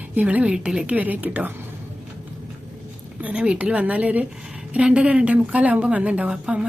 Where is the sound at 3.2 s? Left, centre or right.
Right.